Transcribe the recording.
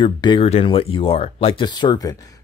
You're bigger than what you are. Like the serpent.